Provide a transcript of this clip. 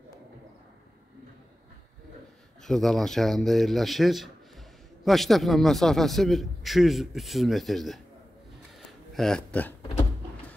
Xırdalan şəhərində yerləşir. Məktəblə məsafəsi bir 200-300 metrdir həyətdə.